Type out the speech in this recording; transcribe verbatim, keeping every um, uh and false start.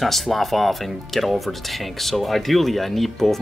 Gonna slough off and get over the tank. So ideally I need both.